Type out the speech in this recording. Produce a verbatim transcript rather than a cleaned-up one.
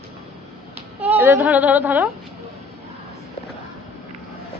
এটা ধরো ধরো ধরো।